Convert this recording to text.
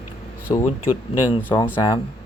0.123